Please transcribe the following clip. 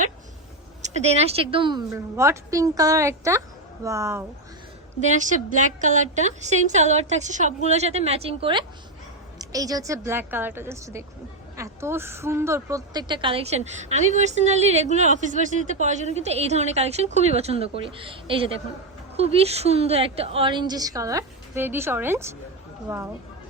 দেন আসছে একদম hot pink colour একটা, ওয়াও। দেন আসছে ব্ল্যাক কালারটা, সেম সালোয়ার থাকছে সবগুলোর সাথে ম্যাচিং করে। এই যে হচ্ছে ব্ল্যাক কালারটা, জাস্ট দেখুন এত সুন্দর প্রত্যেকটা কালেকশন। আমি personally regular office ভার্সিটিতে পড়ার জন্য কিন্তু এই ধরনের কালেকশন খুবই পছন্দ করি। এই যে দেখুন, খুবই সুন্দর একটা orangish colour, reddish orange, wow.